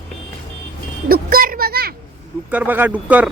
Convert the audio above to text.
डुक्कर बघा. डुक्कर बघा, डुक्कर.